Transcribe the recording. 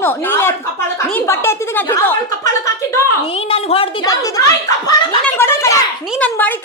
ನೀನ್ ಬಟ್ಟೆ ಎತ್ತಿದ್ದು ನಾನು ತಿದ್ದು. ಕಪಾಳಕ್ಕೆ ಹಾಕಿದ್ದು? ನೀನ್ ನನ್ಗೆ ಹೊಡೆದಿ. ಯಾವ ನಾಯಿ ಕಪಾಳಕ್ಕೆ ನೀನ್ ನನ್ಗೆ ಹೊಡೆದ, ನೀನ್ ನನ್ ಮಾಡಿ.